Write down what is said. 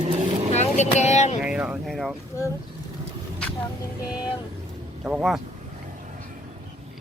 หางแดง ไงเนาะไงเนาะ ๆเบิ่งหางแดง จะบอกว่า